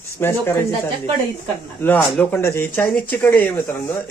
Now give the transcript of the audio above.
Smash करायची चालली. लोखंडाच्या कढईत करणार. लोखंडाची ही चायनीजची कढई आहे मित्रांनो.